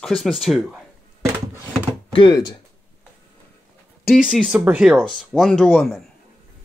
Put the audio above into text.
Christmas 2. Good. DC Superheroes, Wonder Woman.